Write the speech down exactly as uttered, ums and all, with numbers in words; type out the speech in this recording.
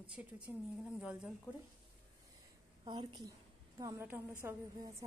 মুছে টুছে নিয়ে গেলাম জল জল করে। আর কি, গামলা টামলা সব হয়ে আছে।